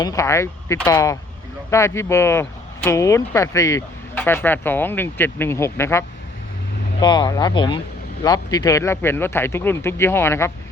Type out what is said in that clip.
ผมขายติดต่อ ได้ที่เบอร์ 0848821716 นะครับ ก็ร้านผมรับตีเทิร์นแลกเปลี่ยนรถไถทุกรุ่นทุกยี่ห้อนะครับ